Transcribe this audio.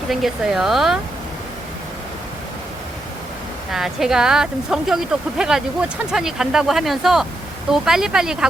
생겼어요. 자, 제가 좀 성격이 또 급해가지고 천천히 간다고 하면서 또 빨리빨리 가고.